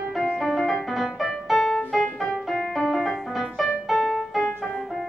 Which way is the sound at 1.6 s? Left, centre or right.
Centre.